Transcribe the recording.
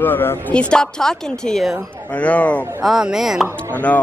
He stopped talking to you. I know. Oh, man. I know.